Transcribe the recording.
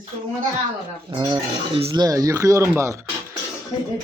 Sonra da ağlarım. Ha, izle yıkıyorum bak.